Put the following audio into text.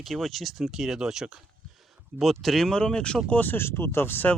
Такий от чистенький рядочок. Бо тримером, якщо косиш, тут все.